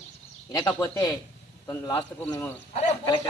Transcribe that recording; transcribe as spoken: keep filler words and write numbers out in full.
వినకపోతే కొంత లాస్ట్కు మేము కలెక్టర్.